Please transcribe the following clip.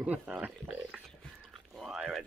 Rex.